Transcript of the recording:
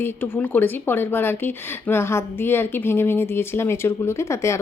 একটু ভুল করেছি, পরের বার আর কি হাত দিয়ে আর কি ভেঙে ভেঙে দিয়েছিলাম এঁচোড়গুলোকে, তাতে আরও।